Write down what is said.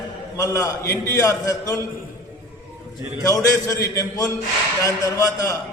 మళ్ళా NTR circle, Chowdeshwari temple, దాని తర్వాత.